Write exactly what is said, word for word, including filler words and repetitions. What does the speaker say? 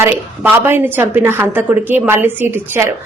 బాబాయిని చంపిన హంతకుడికి మళ్లీ సీటిచ్చారు.